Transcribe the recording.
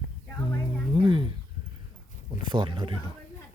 อุ้ย มันซ่อนแล้วเด้เนาะ